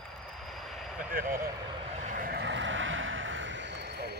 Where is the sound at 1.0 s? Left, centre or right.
Right.